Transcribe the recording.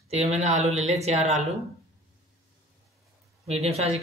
तो ये मैंने आलू ले लिए, 4 आलू मीडियम साइज।